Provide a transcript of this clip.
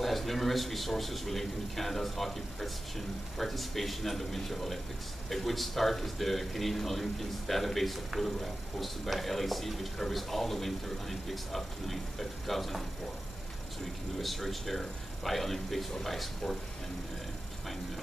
Has numerous resources relating to Canada's hockey participation at the Winter Olympics. A good start is the Canadian Olympians database of photographs hosted by LAC, which covers all the Winter Olympics up to 2004. So you can do a search there by Olympics or by sport and find